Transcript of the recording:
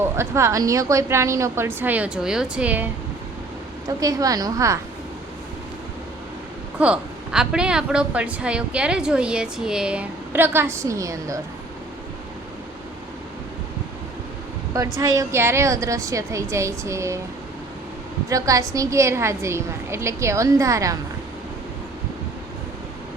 અથવા અન્ય કોઈ પ્રાણીનો પડછાયો જોયો છે? તો કહેવાનું હા. ખ, આપણે આપણો પડછાયો ક્યારે જોઈએ છીએ? પ્રકાશની અંદર. પડછાયો ક્યારે અદૃશ્ય થઈ જાય છે? પ્રકાશની ગેરહાજરીમાં, એટલે કે અંધારામાં.